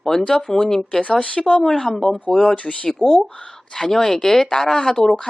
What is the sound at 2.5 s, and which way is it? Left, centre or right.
Speech, left.